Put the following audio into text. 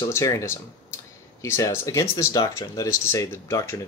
Utilitarianism. He says, against this doctrine, that is to say the doctrine of